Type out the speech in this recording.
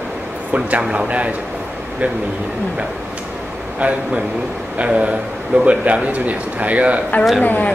คนจำเราได้จากเรื่องนี้แบบ เหมือน โรเบิร์ตดาวนีย์จูเนียร์สุดท้ายก็ Iron Man.